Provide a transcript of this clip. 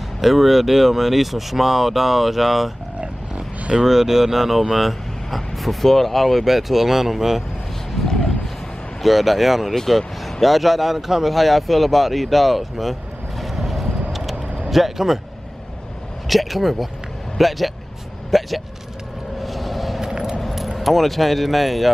They real deal, man. These some small dogs, y'all. They real deal nano, man. From Florida all the way back to Atlanta, man. Girl, Diana, this girl. Y'all drop down in the comments how y'all feel about these dogs, man. Jack, come here. Jack, come here, boy. Black Jack. Black Jack. I want to change his name, y'all.